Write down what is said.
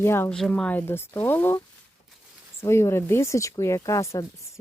Я вже маю до столу свою редисочку, яка